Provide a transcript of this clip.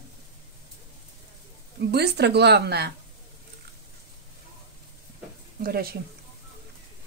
Быстро, главное. Горячий.